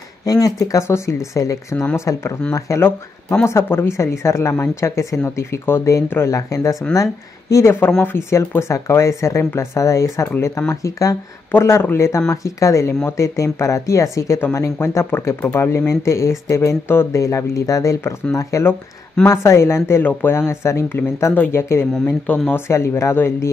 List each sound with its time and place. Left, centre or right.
0.2 s speech: left
0.8 s speech: left
2.0 s speech: left
3.4 s speech: left
8.0 s speech: left
9.4 s speech: left
9.8 s speech: left
11.5 s speech: left
12.3 s speech: left
17.2 s speech: left
20.0 s speech: left